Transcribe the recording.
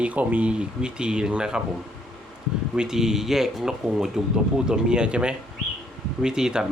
นี้ก็มีอีกวิธีหนึ่งนะครับผม วิธีแยกนกกรงหัวจุกตัวผู้ตัวเมียใช่ไหม วิธีถัด